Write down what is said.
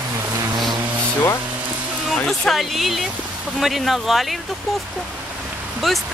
Все? Ну, посолили, помариновали в духовку. Быстро.